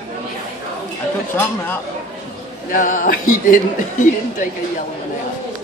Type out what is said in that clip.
I took something out. No, he didn't. He didn't take a yellow one out.